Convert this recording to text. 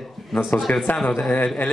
Non sto scherzando, è.